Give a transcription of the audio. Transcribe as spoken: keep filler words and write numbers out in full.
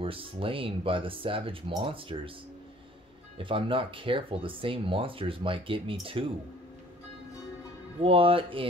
Were slain by the savage monsters. If I'm not careful, the same monsters might get me too. What in